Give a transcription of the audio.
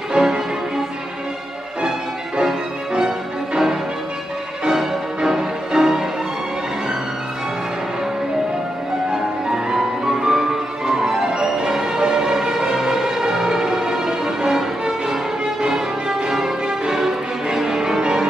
(no speech)